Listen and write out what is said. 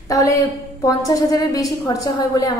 তাহলে 50,000-এর বেশি খরচা হয় বলে।